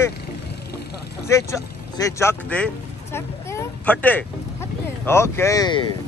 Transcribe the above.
Say Chak De. Chak De. Phatte. Phatte. Okay.